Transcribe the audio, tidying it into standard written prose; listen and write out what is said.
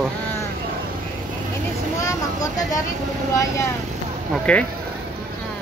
Nah, ini semua mahkota dari bulu-bulu ayam. Oke.